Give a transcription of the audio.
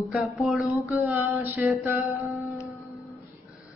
तुका पळोवंक आशेता.